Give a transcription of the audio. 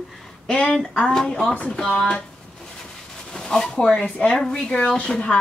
And I also got, of course, every girl should